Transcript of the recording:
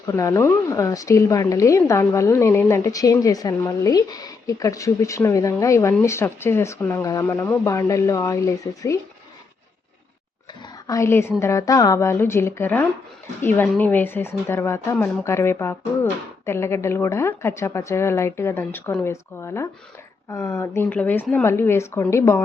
చేసుకున్నాను స్టీల్ బాండలి. దానివల్ల నేను ఏంటంటే చేంజ్ చేశాను. మళ్ళీ ఇక్కడ చూపించిన విధంగా ఇవన్నీ స్టఫ్ చేసేసుకున్నాం కదా మనము. బాండల్లో ఆయిల్ వేసేసి, ఆయిల్ వేసిన తర్వాత ఆవాలు, జీలకర్ర ఇవన్నీ వేసేసిన తర్వాత మనం కరివేపాకు, తెల్లగడ్డలు కూడా కచ్చా పచ్చగా లైట్గా దంచుకొని వేసుకోవాలా. దీంట్లో వేసిన మళ్ళీ వేసుకోండి.